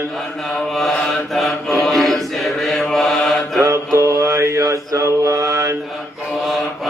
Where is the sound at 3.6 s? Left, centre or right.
Right.